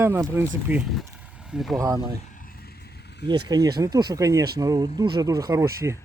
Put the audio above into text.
В принципі, непогано. Є, звісно, не то, що, звісно, дуже-дуже хороші.